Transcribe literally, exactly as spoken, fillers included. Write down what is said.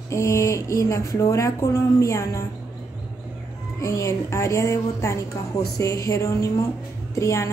Eh, y la flora colombiana en el área de botánica, José Jerónimo Triana.